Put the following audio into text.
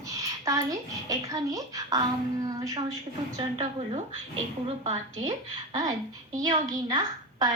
তাহলে এখানে সংস্কৃত উচ্চারণটা হলো এই পুরো পাঠের, হ্যাঁ, যোগিনঃ।